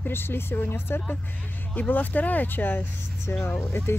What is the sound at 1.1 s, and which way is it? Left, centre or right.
Speech, left.